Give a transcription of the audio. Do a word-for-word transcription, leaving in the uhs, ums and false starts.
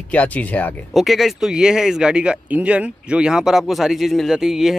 क्या चीज़ है आगे। ओके गाइस, तो ये है इस गाड़ी का इंजन, जो यहाँ पर आपको सारी चीज़ मिल जाती है। ये है।